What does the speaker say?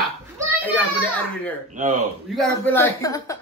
You gotta put the editor. No. You gotta be like.